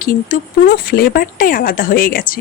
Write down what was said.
কিন্তু পুরো ফ্লেভারটাই আলাদা হয়ে গেছে।